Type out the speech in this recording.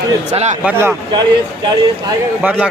चला. बदला. 40 40. बदला.